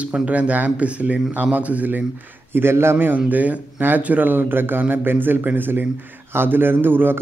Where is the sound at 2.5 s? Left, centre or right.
Right.